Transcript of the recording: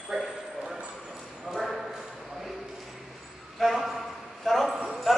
Break. Over. Over. Tunnel. Tunnel. Tunnel.